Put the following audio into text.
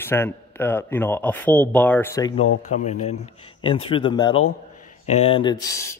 You know, a full bar signal coming in through the metal, and it's